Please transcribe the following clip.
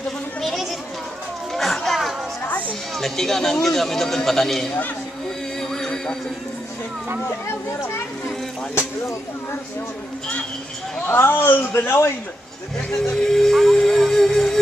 लतिका नाम की तो हमें तो कुछ पता नहीं है।